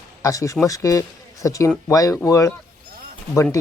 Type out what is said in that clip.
Ashish Mashke, Sachin Waywal, Bunty.